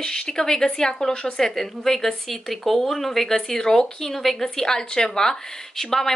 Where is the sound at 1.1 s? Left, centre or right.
Left.